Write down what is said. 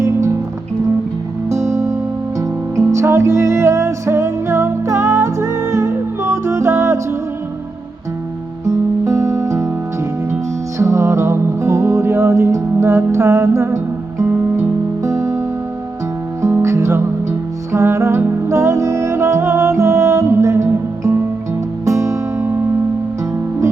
자기의 생명까지 모두 다 준 비처럼 홀연히 나타난 그런 사랑 나는 안았네.